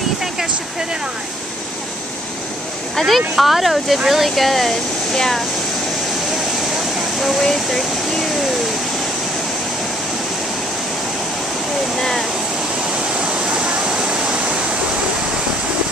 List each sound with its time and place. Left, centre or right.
3.2 s speech: centre
7.2 s speech: centre
12.0 s speech: centre
13.2 s waterfall: centre